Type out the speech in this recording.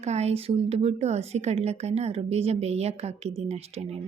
ಕಾಯಿ ಸುಲಿದ್ಬಿಟ್ಟು ಹಸಿ ಕಡಲೆಕಾಯಿನ ಅದ್ರ ಬೀಜ ಬೇಯಕ್ಕೆ ಹಾಕಿದ್ದೀನಿ ಅಷ್ಟೇ.